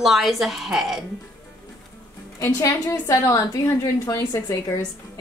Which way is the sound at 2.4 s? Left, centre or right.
Left.